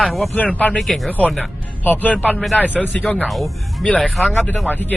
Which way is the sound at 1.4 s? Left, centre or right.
Left.